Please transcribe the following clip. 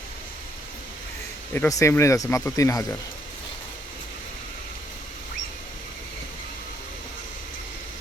এটা same range আছে, মাত্র 3000।